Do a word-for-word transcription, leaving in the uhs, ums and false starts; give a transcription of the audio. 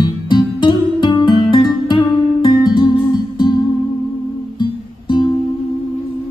(no speech)